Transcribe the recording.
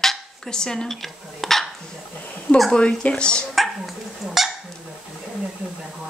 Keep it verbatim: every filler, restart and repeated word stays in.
Köszönöm. Bobo ügyes.